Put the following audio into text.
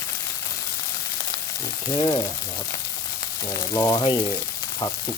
โอเคนะครับ รอให้ผักสุก